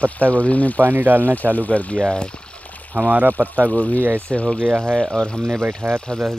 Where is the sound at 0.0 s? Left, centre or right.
Left.